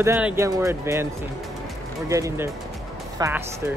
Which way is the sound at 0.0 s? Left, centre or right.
Centre.